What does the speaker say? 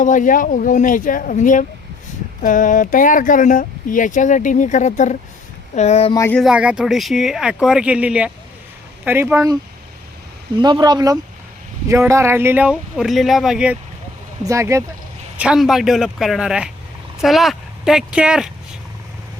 भाज्या उगवण्याच्या म्हणजे तयार करणं याच्यासाठी मी खरं तर माझी जागा थोडीशी ॲक्वायर केलेली आहे. तरी पण नो प्रॉब्लेम, जेवढा राहिलेल्या उरलेल्या बागेत जागेत छान बाग डेव्हलप करणार आहे. चला, टेक केअर.